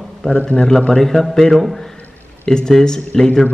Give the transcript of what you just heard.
Para tener la pareja, pero este es Later.